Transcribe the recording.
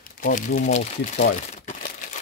Подумал, Китай.